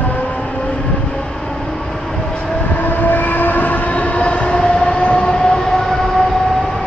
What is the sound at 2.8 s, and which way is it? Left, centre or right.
Train, left.